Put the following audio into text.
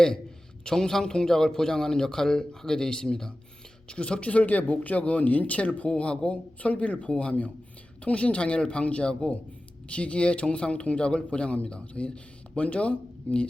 정상 동작을 보장하는 역할을 하게 되어 있습니다. 즉 섭취 설계의 목적은 인체를 보호하고 설비를 보호하며 통신 장애를 방지하고 기기의 정상 동작을 보장합니다. 먼저 이